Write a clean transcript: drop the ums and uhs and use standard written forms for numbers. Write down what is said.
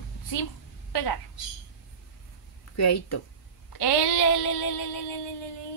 Sin pegar. Cuidadito. L, L, L, L, L, L, L, L.